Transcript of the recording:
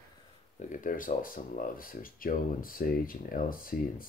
Look at, there's all some loves. There's Joe and Sage and Elsie and